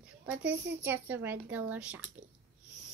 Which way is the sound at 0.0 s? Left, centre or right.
Centre.